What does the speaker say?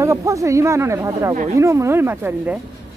이거 퍼스 2만 원에 받으라고. 이놈은 얼마짜린데?